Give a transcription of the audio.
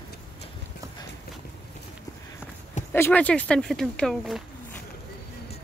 Weź Maciek, stań przy tym czołgu.